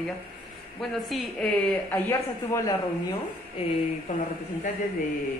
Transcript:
Bueno, sí, ayer se tuvo la reunión con los representantes de